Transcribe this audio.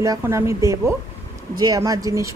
এখন আমি দেব যে আমার জিনিস।